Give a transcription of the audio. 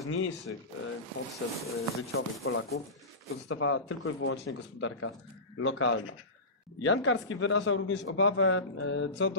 Najważniejszych potrzeb życiowych Polaków pozostawała tylko i wyłącznie gospodarka lokalna. Jan Karski wyrażał również obawę co do